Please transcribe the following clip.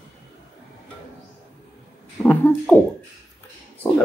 Cool. So